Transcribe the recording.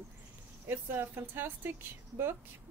It's a fantastic book.